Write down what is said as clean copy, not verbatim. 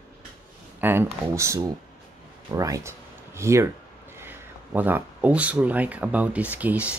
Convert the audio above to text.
and also right here. What I also like about this case